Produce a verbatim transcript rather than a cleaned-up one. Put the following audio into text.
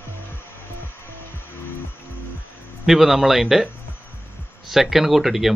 ഇനിയിപ്പോൾ നമ്മളതിന്റെ second coat അടിക്കാൻ.